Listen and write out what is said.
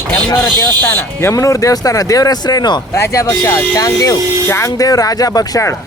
ಯಮನೂರ ದೇವಸ್ಥಾನ. ಯಮನೂರ್ ದೇವಸ್ಥಾನ. ದೇವ್ರ ಹೆಸರೇನು? ರಾಜ ಬಕ್ಷ ಚಾಂಗ್ದೇವ್. ಚಾಂಗ್ದೇವ್ ರಾಜ ಬಕ್ಷಾಳ್.